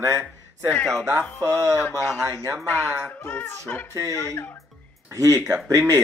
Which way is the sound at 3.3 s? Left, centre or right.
Left.